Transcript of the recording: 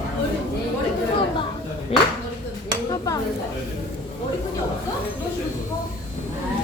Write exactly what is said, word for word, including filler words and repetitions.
봐봐. 응? 봐봐.